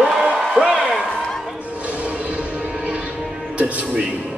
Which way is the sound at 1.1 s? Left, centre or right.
Centre.